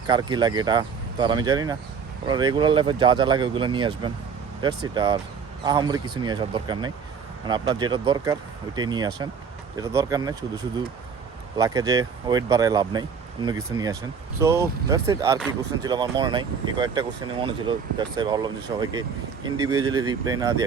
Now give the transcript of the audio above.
কার কী লাগে এটা তো আর আমি জানি না। আপনারা রেগুলার লাইফে যা যা লাগে ওগুলো নিয়ে আসবেন, that's it. আর আহামরি কিছু নিয়ে আসার দরকার নেই, মানে আপনার যেটা দরকার ওইটাই নিয়ে আসেন, যেটা দরকার নেই শুধু শুধু লাগেজে ওয়েট বাড়ায় লাভ নেই, অন্য কিছু নিয়ে আসেন। So that's it. আর কি কোশ্চেন ছিল আমার মনে নাই, এই কয়েকটা কোশ্চেনই মনে ছিল। That's why ভাবলাম যে সবাইকে ইন্ডিভিজুয়ালি রিপ্লাই না দিয়ে।